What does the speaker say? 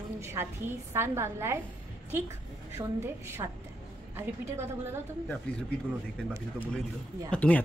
সাথী সান বাংলায় ঠিক সন্ধে 7টায়। আর রিপিটের কথা বলে দাও তুমি। হ্যাঁ, প্লিজ রিপিটগুলো দেখবেন, বাকি তো বলেই দিল। তুমি।